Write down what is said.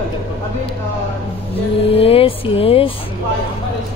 Yes.